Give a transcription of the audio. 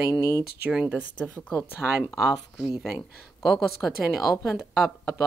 They need during this difficult time of grieving. Gogo Skhotheni opened up about